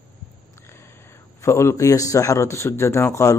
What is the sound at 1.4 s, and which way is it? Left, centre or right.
Speech, left.